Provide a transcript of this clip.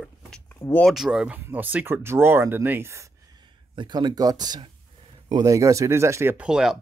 Wardrobe or secret drawer underneath. They kind of got, oh, there you go. So it is actually a pull-out